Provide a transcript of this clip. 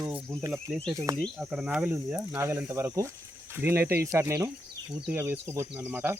గుంటల ప్లేస్ అయితే ఉంది. అక్కడ నాగలి ఉంది, నాగలంత వరకు దీనిలో అయితే ఈసారి నేను పూర్తిగా వేసుకోబోతున్నాను అనమాట.